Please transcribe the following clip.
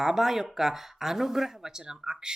బాబా యొక్క అనుగ్రహ వచనం.